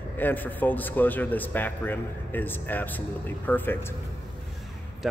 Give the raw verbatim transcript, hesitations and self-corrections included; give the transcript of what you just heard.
And for full disclosure, this back rim is absolutely perfect.